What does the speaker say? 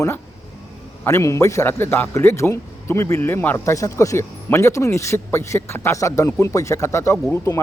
ना? आणि मुंबई शहरातले दाखले घेऊन तुम्ही बिल्ले मारतायसाच कसे? म्हणजे तुम्ही निश्चित पैसे खातासा, दणकून पैसे खातासा. गुरु तुम्हाला.